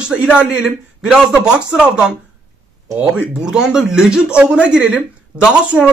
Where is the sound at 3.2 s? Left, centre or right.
Centre.